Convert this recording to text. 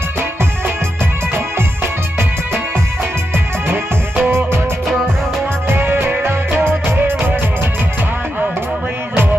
હે તું તો અંતર મોતેડાનો દેવ રે, આજ હું વઈ.